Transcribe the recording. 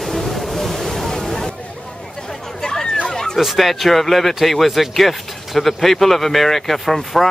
The Statue of Liberty was a gift to the people of America from France.